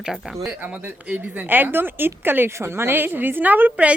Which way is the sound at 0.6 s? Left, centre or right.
Right.